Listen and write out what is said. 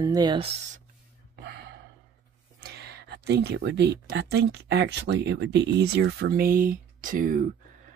And this, I think actually it would be easier for me to